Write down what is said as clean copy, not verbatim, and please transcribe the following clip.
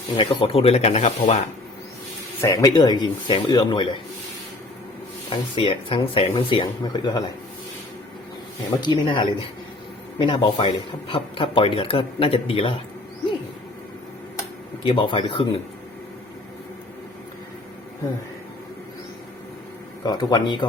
ยังไงก็ขอโทษด้วยแล้วกันนะครับ เพราะว่า แสงไม่เอื้อจริงๆแสงไม่เอื้ออำนวยเลย ทั้งเสียงทั้งแสงทั้งเสียงไม่ค่อยเอื้อเท่าไหร่ แหมเมื่อกี้ไม่น่าเลยเนี่ย ไม่น่าเบาไฟเลยถ้าปล่อยเดือดก็น่าจะดีแล้ว เมื่อกี้เบาไฟไปครึ่งหนึ่ง ก็ทุกวันนี้ก็